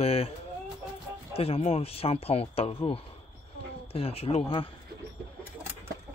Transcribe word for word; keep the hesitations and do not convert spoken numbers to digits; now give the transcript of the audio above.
Thế rằng mua sang phòng tử hù, thế rằng chỉ luôn ha.